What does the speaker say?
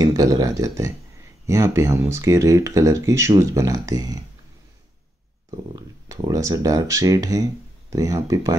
Colour आ जाता है। यहाँ पे हम उसके रेड कलर के शूज़ बनाते हैं। तो थोड़ा सा डार्क शेड है तो यहाँ पे।